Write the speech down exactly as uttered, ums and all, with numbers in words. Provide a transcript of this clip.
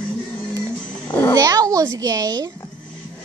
That was gay.